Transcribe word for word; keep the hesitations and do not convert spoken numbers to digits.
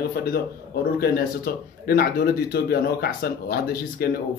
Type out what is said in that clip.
Fadhido oo dhulkeena haysato. Dhinaca dowladda Etoobiya nooga kacsan oo hadda heshiiskeena uu.